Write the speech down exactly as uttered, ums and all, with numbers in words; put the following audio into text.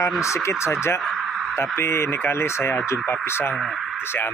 Sikit saja, tapi ini kali saya jumpa pisang, saya.